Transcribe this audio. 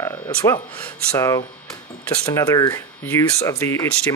as well. So just another use of the HDMI.